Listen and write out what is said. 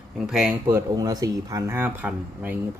แพงๆเปิดองค์ละ4,000 5,000อะไรอย่างเงี้ย